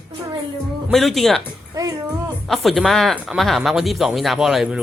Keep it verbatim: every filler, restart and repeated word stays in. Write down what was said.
ไม่รู้ ไม่รู้จริงอ่ะ ไม่รู้ อ่ะฝนจะมามาหามาร์ควันที่สองมีนาเพราะอะไรไม่รู้